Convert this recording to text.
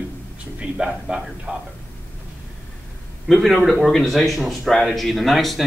Some feedback about your topic. Moving over to organizational strategy, the nice thing